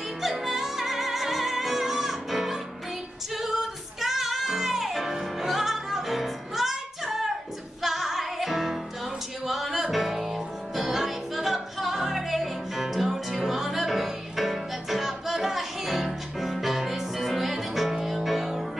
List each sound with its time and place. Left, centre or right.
0.2 s music: centre
4.0 s music: centre